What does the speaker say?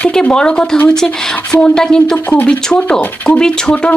থেকে বড় কথা হচ্ছে ফোনটা কিন্তু খুবই ছোট, খুবই ছোটর।